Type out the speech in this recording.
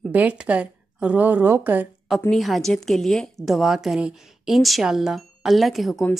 बैठकर रो रो कर अपनी हाजत के लिए दुआ करें। इंशाअल्लाह अल्लाह के हुक्म।